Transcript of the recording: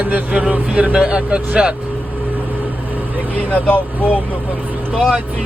Менеджеру фірми «Екоджет», який надав повну консультацію.